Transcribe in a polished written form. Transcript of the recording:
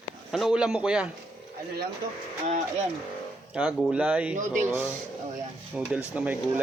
Ano ulam mo, kuya? Ano lang to? Ah, ayan. Ah, gulay. Noodles. Oo. Oh, yan. Noodles na may gulay.